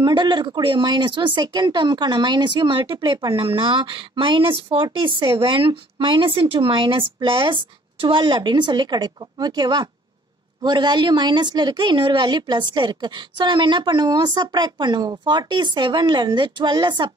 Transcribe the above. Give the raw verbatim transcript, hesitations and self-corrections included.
Middle இருக்கக்கூடிய மைனஸும் second டேர்முக்கான மைனஸையும் multiply பண்ணோம்னா minus forty seven minus into minus plus twelve அப்படின்னு சொல்லி கிடைக்கும். ஓகேவா? ஒரு வேல்யூ மைனஸில் இருக்குது, இன்னொரு வேல்யூ ப்ளஸில் இருக்குது. ஸோ நம்ம என்ன பண்ணுவோம்? சப்ராக்ட் பண்ணுவோம். Forty செவன்லேருந்து டுவெல்ல sub.